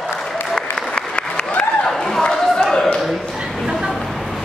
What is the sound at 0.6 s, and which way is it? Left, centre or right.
Applause, centre.